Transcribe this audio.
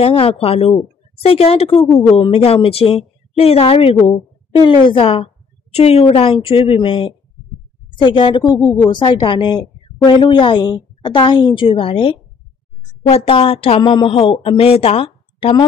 ကမ်းကခွာလို့ ဆိပ်ကမ်းတစ်ခုခုကိုမရောက်မချင်း လှေသားတွေကို ပင်လယ်စာကျွေးရိုးတိုင်းကျွေးပေမဲ့ ဆိပ်ကမ်းတစ်ခုခုကိုစိုက်တာနဲ့ ဝယ်လို့ရရင် အသားဟင်းကျွေးပါတယ်။ ဝက်သား ဒါမှမဟုတ် အမဲသား ဒါမှ